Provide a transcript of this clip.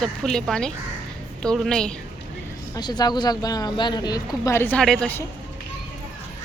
फुले पाने तोडू नये असे जागोजाग बॅनर. खूप भारी झाड आहेत असे.